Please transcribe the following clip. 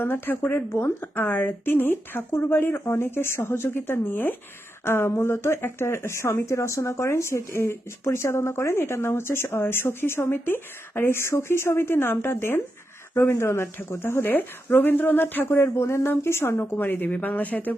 ঠাকুরের বোন, আর তিনি ঠাকুরবাড়ির অনেকের সহযোগিতা নিয়ে মূলত একটা সমিতি রচনা করেন, সে পরিচালনা করেন। এটার নাম হচ্ছে সখী সমিতি। আর এই সখী সমিতি নামটা দেন রবীন্দ্রনাথ ঠাকুর। তাহলে রবীন্দ্রনাথ ঠাকুরের বোনের নাম কি? স্বর্ণকুমারী দেবী। বাংলা সাহিত্যের।